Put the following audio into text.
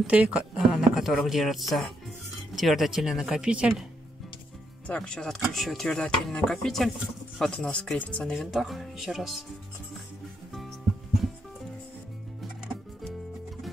На которых держится твердотельный накопитель. Так, сейчас отключу твердотельный накопитель. Вот у нас крепится на винтах. Еще раз.